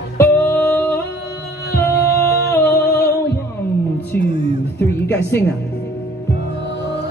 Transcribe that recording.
Oh, 1, 2, 3. You guys sing that.